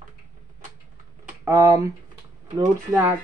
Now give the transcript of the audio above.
No, it's not.